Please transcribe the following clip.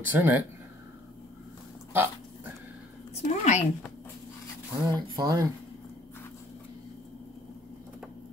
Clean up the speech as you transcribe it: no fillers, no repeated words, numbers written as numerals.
What's in it? Ah. It's mine. All right, fine.